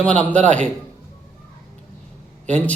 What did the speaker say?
आमदार आहेत. यांची.